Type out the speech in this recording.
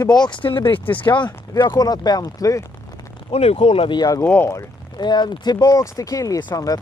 Tillbaks till det brittiska. Vi har kollat Bentley och nu kollar vi Jaguar. Tillbaks till killgissandet.